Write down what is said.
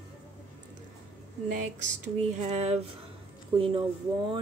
Next we have Queen of Wands.